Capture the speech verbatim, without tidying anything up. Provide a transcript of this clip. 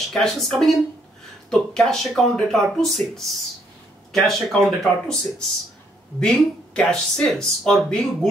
Cash is coming in. तो cash account debtor to sales, cash account debtor to sales, being cash sales or being.